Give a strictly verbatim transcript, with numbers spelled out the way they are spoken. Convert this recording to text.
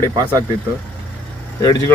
Pass ಆಗ್ತಿತ್ತು. ಎಡ್ಜ್ಗಳು.